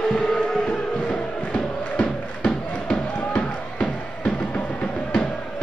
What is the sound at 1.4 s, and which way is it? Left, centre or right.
Crowd, left.